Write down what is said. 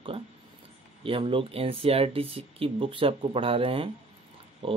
का। ये हम लोग NCERT की बुक से आपको पढ़ा रहे हैं। और।